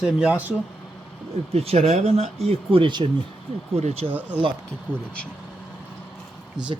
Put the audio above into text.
Це м'ясо, підчеревина і куряча, лапки курячі.